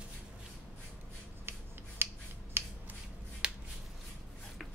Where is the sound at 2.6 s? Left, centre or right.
Right.